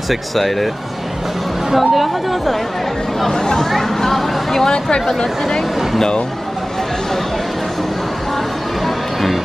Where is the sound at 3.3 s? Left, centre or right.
Left.